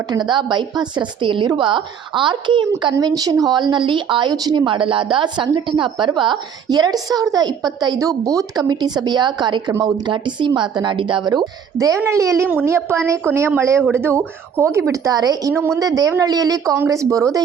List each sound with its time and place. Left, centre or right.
0.1 s a woman's voice: centre